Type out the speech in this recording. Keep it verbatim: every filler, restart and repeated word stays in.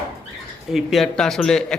এই পেয়ারটা আসলে।